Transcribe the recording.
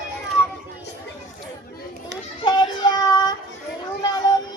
Diphtheria, new malaria.